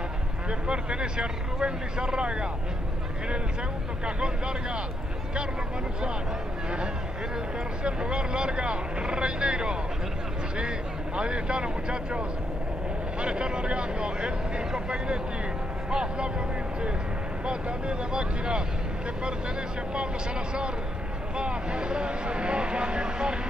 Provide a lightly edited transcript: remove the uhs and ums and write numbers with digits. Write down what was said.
Que pertenece a Rubén Lizarraga. En el segundo cajón larga Carlos Manuzano. En el tercer lugar larga Reinero. Sí, ahí están los muchachos para estar largando. El Nico Peiretti, va Flavio Vilches, va también la máquina que pertenece a Pablo Salazar, va Carranza, va también Marco.